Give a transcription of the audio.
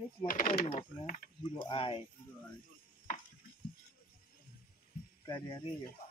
Kuma konyruokna biro aye. Kare ariyo.